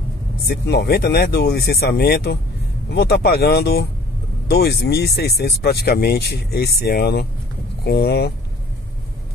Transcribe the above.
190, né, do licenciamento. Vou estar pagando 2.600 praticamente esse ano com.